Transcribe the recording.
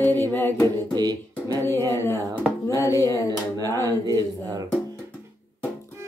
ما قلتي مليانة مليانة ما عندي زهر.